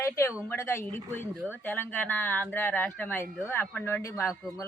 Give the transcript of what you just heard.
అయితే ఉమ్మడిగా ఇడిపోయిందో, తెలంగాణ ఆంధ్ర రాష్ట్రం అయిందో, అప్పటి నుండి మాకు.